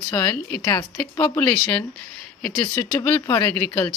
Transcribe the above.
Soil. It has thick population. It is suitable for agriculture.